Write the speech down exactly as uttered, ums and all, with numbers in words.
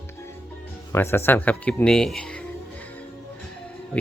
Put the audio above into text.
มาสั้นๆครับคลิปนี้